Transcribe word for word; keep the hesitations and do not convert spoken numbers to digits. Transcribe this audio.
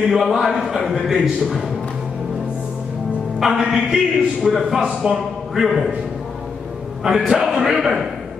In your life and in the days to come. And it begins with the firstborn, Reuben. And it tells Reuben,